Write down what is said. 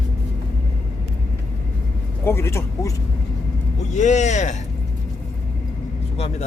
고기를 이쪽, 고기를. 오, 예. 수고합니다.